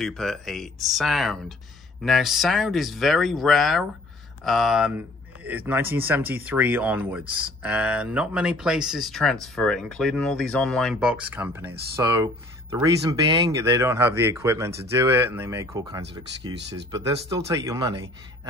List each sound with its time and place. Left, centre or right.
0.0 s speech: centre
16.5 s speech: right
17.6 s speech: centre